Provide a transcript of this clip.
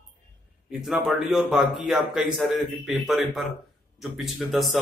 इतना पढ़ लीजिए। और बाकी आप कई सारे पेपर वेपर जो पिछले 10 साल।